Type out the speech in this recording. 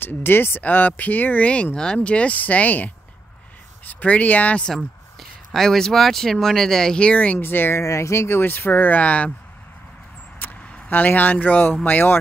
Disappearing. I'm just saying. It's pretty awesome. I was watching one of the hearings there, and I think it was for Alejandro.